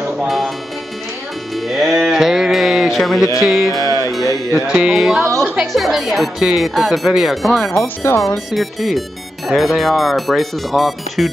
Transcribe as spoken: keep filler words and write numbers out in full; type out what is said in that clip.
Yeah. Katie, show me the teeth. Yeah, yeah, yeah. The teeth. Oh, it's a picture or video? The teeth. It's a video. Come on, hold still. I want to see your teeth. There they are. Braces off two.